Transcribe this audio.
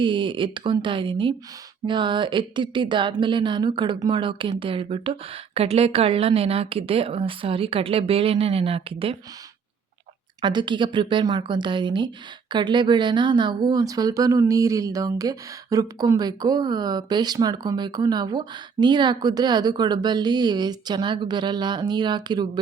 ಎತ್ಕೊತಾ ಇದ್ದೀನಿ. ಎತ್ತಿಟ್ಟಿದ್ದಾದಮೇಲೆ ನಾನು ಕಡುಬು ಮಾಡೋಕ್ಕೆ ಅಂತ ಹೇಳ್ಬಿಟ್ಟು ಕಡಲೆಕಾಳನ್ನ ನೆನೆ ಹಾಕಿದ್ದೆ, ಸಾರಿ, ಕಡಲೆ ಬೇಳೆನ ನೆನೆ ಹಾಕಿದ್ದೆ. ಅದಕ್ಕೀಗ ಪ್ರಿಪೇರ್ ಮಾಡ್ಕೊತಾ ಇದ್ದೀನಿ. ಕಡಲೆಬೇಳೆನ ನಾವು ಒಂದು ಸ್ವಲ್ಪನೂ ನೀರಿಲ್ದಂಗೆ ರುಬ್ಕೊಬೇಕು, ಪೇಸ್ಟ್ ಮಾಡ್ಕೊಬೇಕು. ನಾವು ನೀರು ಹಾಕಿದ್ರೆ ಅದು ಕಡುಬಲ್ಲಿ ಚೆನ್ನಾಗಿ ಬರಲ್ಲ, ನೀರು ಹಾಕಿ.